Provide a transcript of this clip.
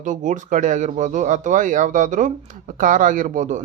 Goods ಗಾಡಿ ಆಗಿರ್ಬೋದು ಅಥವಾ ಯಾವುದಾದ್ರೂ ಕಾರ್ ಆಗಿರ್ಬೋದು.